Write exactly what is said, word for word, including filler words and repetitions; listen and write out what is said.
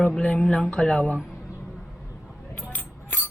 Problem ng kalawang.